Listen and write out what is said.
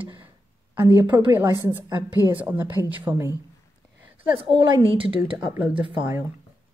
And the appropriate license appears on the page for me. So that's all I need to do to upload the file.